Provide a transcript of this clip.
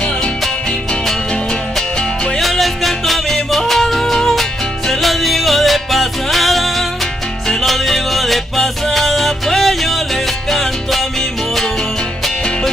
Pues yo les canto a mi modo, se lo digo de pasada, se lo digo de pasada, pues yo les canto a mi modo.